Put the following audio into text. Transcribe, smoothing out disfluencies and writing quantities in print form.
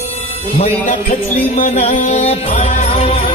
मैना खचली मना.